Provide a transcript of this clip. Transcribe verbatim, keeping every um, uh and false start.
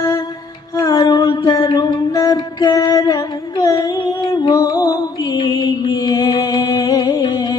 அருள் தரும் நற்கரங்கள் ஓங்கியே.